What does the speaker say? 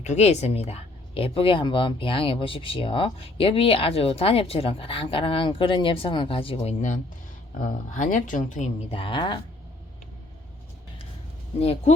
두 개 있습니다. 예쁘게 한번 배양해 보십시오. 엽이 아주 단엽처럼 까랑까랑한 그런 엽성을 가지고 있는 한엽중투입니다. 네,